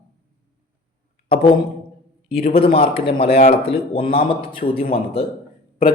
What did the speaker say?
അപ്പം 20 മാർക്കിന്റെ മലയാളത്തിൽ ഒന്നാമത്തെ ചോദ്യം വന്നത്,